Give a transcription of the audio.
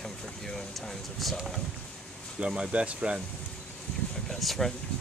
Comfort you in times of sorrow. You are my best friend. You're my best friend.